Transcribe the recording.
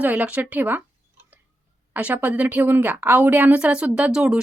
आहे, लक्षात ठेवा. अशा पद्धतीने ठेवून घ्या. आवडीनुसार सुद्धा जोडू.